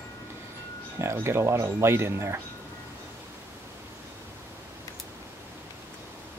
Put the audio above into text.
Yeah, it'll get a lot of light in there.